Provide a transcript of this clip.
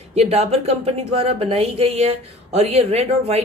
ये डाबर कंपनी द्वारा बनाई गई है और ये रेड और व्हाइट।